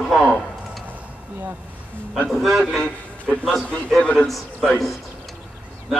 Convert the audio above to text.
Harm. Yeah. And thirdly, it must be evidence-based. Now,